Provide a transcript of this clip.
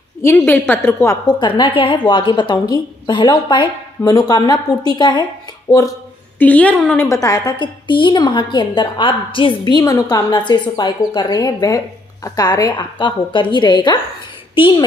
इन बेलपत्र को आपको करना क्या है वो आगे बताऊंगी। पहला उपाय मनोकामना पूर्ति का है और क्लियर उन्होंने बताया था कि 3 माह के अंदर आप जिस भी मनोकामना से इस उपाय को कर रहे हैं वह कार्य आपका होकर ही रहेगा। 3